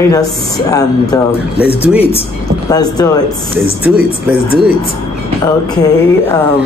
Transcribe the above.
Us and let's do it. Let's do it. Let's do it. Let's do it. Okay.